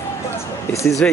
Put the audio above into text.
Esses